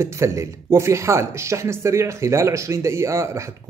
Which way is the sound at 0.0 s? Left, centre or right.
Right.